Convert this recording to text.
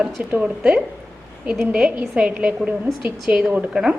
മറിച്ചിട്ട് കൊടുത്ത് ഇതിന്റെ ഈ സൈഡിലേക്ക് കൂടി ഒന്ന് സ്റ്റിച്ച് ചെയ്ത് കൊടുക്കണം.